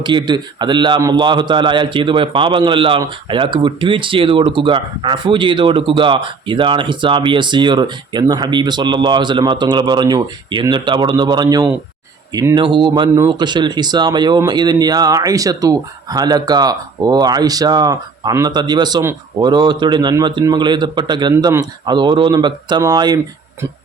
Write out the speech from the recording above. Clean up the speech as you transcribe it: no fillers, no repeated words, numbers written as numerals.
നോക്കിയിട്ട് അതെല്ലാം അള്ളാഹു താല അയാൾ ചെയ്തു പോയ പാപങ്ങളെല്ലാം അയാൾക്ക് വിട്ടുവീഴ്ച ചെയ്തു കൊടുക്കുക, അഫു ചെയ്തു കൊടുക്കുക. ഇതാണ് ഹിസാബ് യസീർ എന്ന് ഹബീബ് സല്ലല്ലാഹു അലൈഹി വസല്ലമ തങ്ങൾ പറഞ്ഞു. എന്നിട്ട് അവിടുന്ന് പറഞ്ഞു, ഇന്നഹു മൻ നൂഖിഷൽ ഹിസാബ യൗമ ഇദിൻ യാ ആയിഷത്തു ഹലക. ഓ ആയിഷ, അന്നത്തെ ദിവസം ഓരോരുത്തരുടെ നന്മ തിന്മകൾ എഴുതപ്പെട്ട ഗ്രന്ഥം അത് ഓരോന്നും വ്യക്തമായും.